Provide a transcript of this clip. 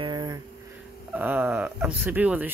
I'm sleeping with a